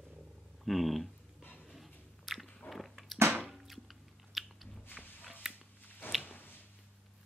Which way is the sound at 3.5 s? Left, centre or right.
Centre.